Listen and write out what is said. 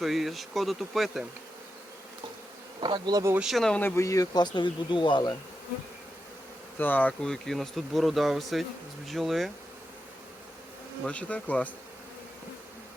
Що її шкода топити. А так була б вощина, вони б її класно відбудували. Так, ой, який у нас тут борода висить з бджоли. Бачите, клас.